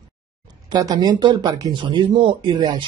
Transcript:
Tratamiento del parkinsonismo y reacción.